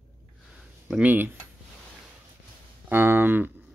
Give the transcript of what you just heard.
Let me.